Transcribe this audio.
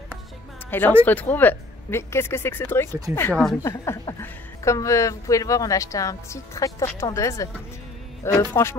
Et là, on se retrouve. Mais qu'est-ce que c'est que ce truc? C'est une Ferrari. Comme vous pouvez le voir, on a acheté un petit tracteur tondeuse. Franchement,